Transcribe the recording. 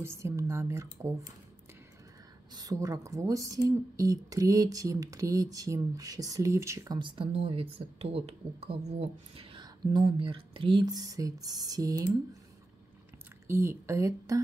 8 номерков. 48. И третьим счастливчиком становится тот, у кого номер 37. И это